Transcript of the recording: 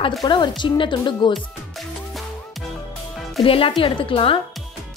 அது கூட ஒரு சின்ன துண்டு கோஸ். இது எல்லாத்தையும் எடுத்துக்கலாம்.